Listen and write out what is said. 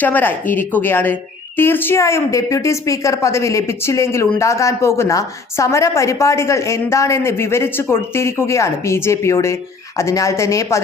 ക്ഷമരായി ഇരിക്കുകയാണ്. തീർച്ചയായും deputy speaker പദവി ലഭിച്ചില്ലെങ്കിൽ ഉണ്ടാകാൻ പോകുന്ന സമര പരിപാടികൾ എന്താണെന്ന് വിവരിച്ചു കൊടുത്തിരിക്കുകയാണ് ബിജെപിയോട്. അതിനാൽ തന്നെ.